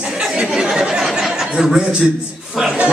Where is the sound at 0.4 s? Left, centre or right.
Centre.